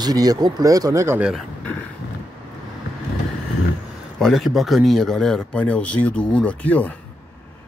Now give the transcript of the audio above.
Carroceria completa, né, galera? Olha que bacaninha, galera. Painelzinho do Uno aqui, ó.